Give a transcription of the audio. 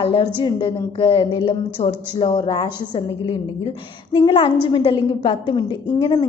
Allergy ഉണ്ട്, നിങ്ങൾക്ക് എന്തെങ്കിലും ചൊറിച്ചിലോ റാഷസ് എന്തെങ്കിലും ഉണ്ടെങ്കിൽ നിങ്ങൾ 5 മിനിറ്റ് അല്ലെങ്കിൽ 10 മിനിറ്റ് ഇങ്ങനെ.